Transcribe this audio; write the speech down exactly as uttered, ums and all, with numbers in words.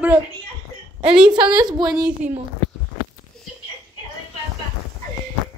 Bro, el insano es buenísimo.